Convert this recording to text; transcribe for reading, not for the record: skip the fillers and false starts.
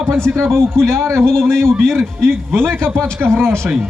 Панці треба окуляри, головний убір і велика пачка грошей.